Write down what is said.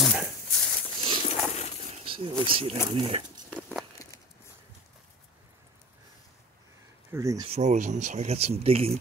See what we see down here. Everything's frozen, so I got some digging.